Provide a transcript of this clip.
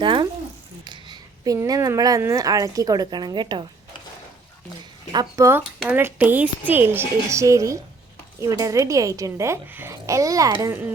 പിന്നെ നമ്മളന്ന് ഇളക്കി കൊടുക്കണം കേട്ടോ. അപ്പോൾ നല്ല ടേസ്റ്റി എരിശ്ശേരി ഇവിടെ റെഡി ആയിട്ടുണ്ട്. എല്ലാവരും.